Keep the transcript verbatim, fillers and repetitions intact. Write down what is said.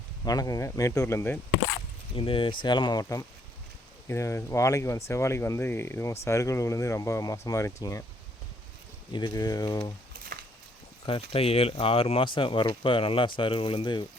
வணக்கங்க, மேட்டூர்லேருந்து. இது சேலம் மாவட்டம். இது வாழைக்கு வந்து செவ்வாழைக்கு வந்து இதுவும் சருகுகள் விழுந்து ரொம்ப மோசமாக இருந்துச்சுங்க. இதுக்கு கரெக்டாக ஏழு ஆறு மாதம் வரப்போ நல்லா சருகு விழுந்து.